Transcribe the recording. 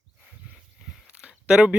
तर.